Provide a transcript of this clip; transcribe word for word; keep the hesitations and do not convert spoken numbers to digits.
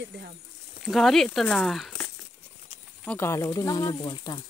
Gari tala. A ga lo ding na bol ta.